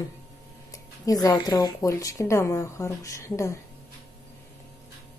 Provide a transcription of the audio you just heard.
И завтра укольчики, да, моя хорошая, да.